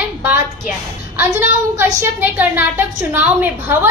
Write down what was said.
बात क्या है। अंजना ओम कश्यप ने कर्नाटक चुनाव में भंवर